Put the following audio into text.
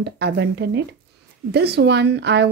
Abandon it. This one I